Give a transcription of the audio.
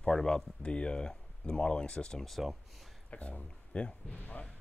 Part about the modeling system. So, yeah. All right.